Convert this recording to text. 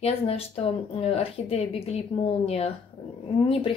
Я знаю, что орхидея Биглип Молния не